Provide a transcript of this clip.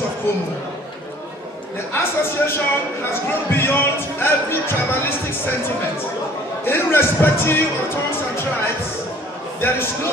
Of Komu. The association has grown beyond every tribalistic sentiment. Irrespective of tongues and tribes, there is no